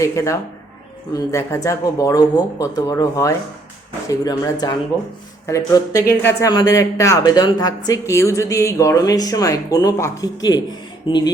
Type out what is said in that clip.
রেখে দাও। দেখা যাক ও বড় হোক, কত বড় হয় সেগুলো আমরা জানবো। তাহলে প্রত্যেকের কাছে আমাদের একটা আবেদন থাকছে, কেউ যদি এই গরমের সময় কোনো পাখিকে